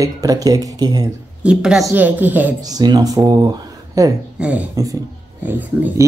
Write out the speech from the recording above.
Para que é que reza? E para que é que reza? Se não for... É. Enfim. É isso mesmo.